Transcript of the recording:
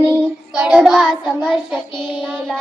कडवा संघर्ष केला.